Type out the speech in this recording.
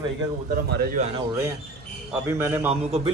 भाई के कबूतर हमारे जो है ना उड़ रहे हैं। अभी मैंने मामू को।